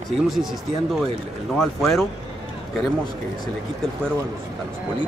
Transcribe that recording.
Seguimos insistiendo el no al fuero, queremos que se le quite el fuero a los políticos.